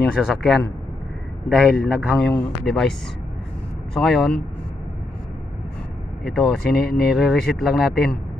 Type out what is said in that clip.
Yung sasakyan dahil naghang yung device. So ngayon, ito nire-reset lang natin.